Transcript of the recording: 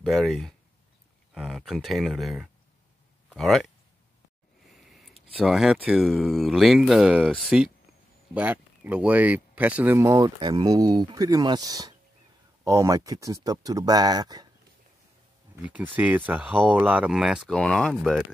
Berry container there. All right. So I have to lean the seat back the way passenger mode and move pretty much all my kitchen stuff to the back. You can see it's a whole lot of mess going on, but